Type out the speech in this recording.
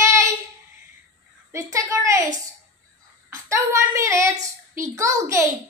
We take a race. After 1 minute, we go again.